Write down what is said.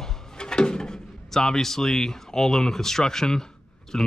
It's obviously all aluminum construction. It's been